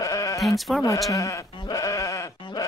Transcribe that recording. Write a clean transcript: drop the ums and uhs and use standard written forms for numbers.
Thanks for watching.